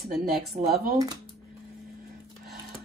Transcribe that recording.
To the next level.